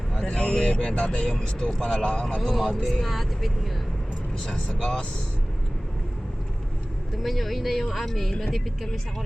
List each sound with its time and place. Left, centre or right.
0.2 s speech: left
1.3 s speech: left
2.6 s speech: centre
4.4 s speech: centre
4.8 s speech: left
7.2 s speech: centre